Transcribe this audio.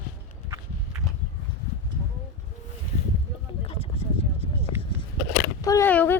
토리야, 여기.